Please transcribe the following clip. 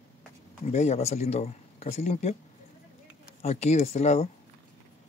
Ve, ya va saliendo casi limpio. Aquí de este lado.